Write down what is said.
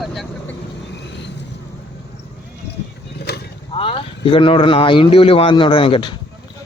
ಈ ಕಡೆ ನೋಡ್ರಿ, ನಾ ಇಂಡಿ ಹುಲಿ ಬಂದ್ ನೋಡ್ರಿ ಈ ಕಡೆ.